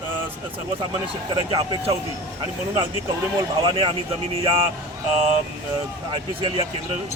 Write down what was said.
सर्वसामान्य शेतकऱ्यांची अपेक्षा होती आणि म्हणून अगदी कवडेमोल भावाने आम्ही जमिनी या IPCL या केंद्र.